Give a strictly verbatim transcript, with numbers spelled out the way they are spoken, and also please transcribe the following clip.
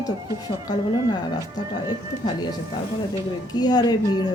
তো খুব সকালবেলা না রাস্তাটা একটু খালি আছে, তারপরে দেখবে কী হারে ভিড়।